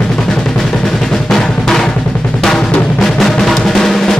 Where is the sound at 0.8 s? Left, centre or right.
Centre.